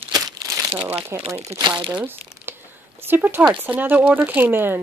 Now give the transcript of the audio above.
So I can't wait to try those. Supertarts, another order came in.